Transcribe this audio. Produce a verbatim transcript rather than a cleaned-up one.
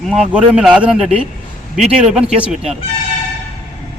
మా గౌరవ MLA Adinarayana Reddy BT పైన కేసు పెట్టినారు.